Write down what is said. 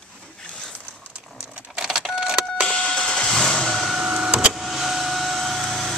(no speech)